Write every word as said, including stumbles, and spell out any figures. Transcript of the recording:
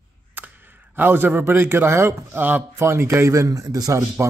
How's everybody? Good, I hope. Uh, finally gave in and decided to buy